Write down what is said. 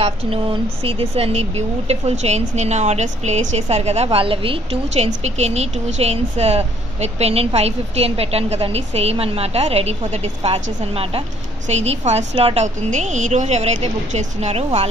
Afternoon. See this అన్ని beautiful chains. నిన్న orders place చేశారు కదా వాళ్ళవి. Two chains, pick any two chains with pendant 550 అని పెట్టాను కదండి, సేమ్ అనమాట. Ready for the dispatches అనమాట. సో ఇది ఫస్ట్ లాట్ అవుతుంది. ఈ రోజు ఎవరైతే బుక్ చేస్తున్నారో వాళ్ళ.